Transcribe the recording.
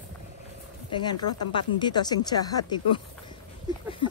Pengen roh tempat endi to sing jahat iku.